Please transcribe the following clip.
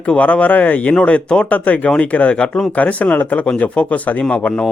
வர வர என்னுடைய தோட்டத்தை கவனிக்கிறதை காட்டிலும் கரிசல் நிலத்தில் கொஞ்சம் ஃபோக்கஸ் அதிகமாக பண்ணுவோம்.